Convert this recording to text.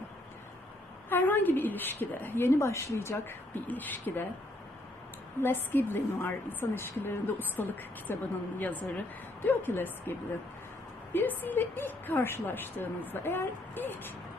Herhangi bir ilişkide, yeni başlayacak bir ilişkide Les Giblin var, İnsan İlişkilerinde Ustalık kitabının yazarı. Diyor ki Les Giblin, birisiyle ilk karşılaştığınızda eğer ilk